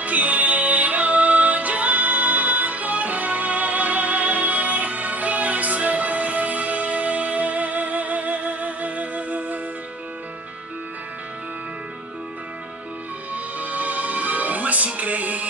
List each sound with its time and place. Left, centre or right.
0.0 s music: right
2.0 s music: right
13.3 s music: right